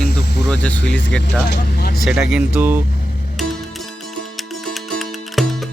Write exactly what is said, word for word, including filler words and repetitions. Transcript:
কিন্তু পুরো যে সুইলিশ গেটটা সেটা কিন্তু।